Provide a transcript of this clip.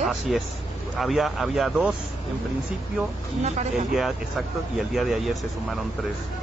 Así es. Había dos en principio y el día exacto, y el día de ayer se sumaron tres.